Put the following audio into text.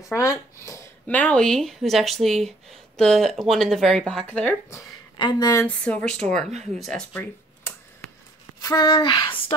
Front. Maui, who's actually the one in the very back there. And then Silver Storm, who's Espri. For